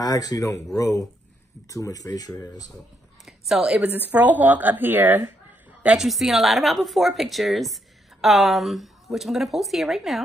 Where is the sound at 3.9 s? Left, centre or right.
Right.